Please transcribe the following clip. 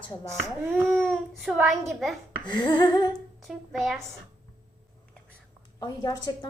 Parçalar. Soğan gibi. Çünkü beyaz. Ay gerçekten.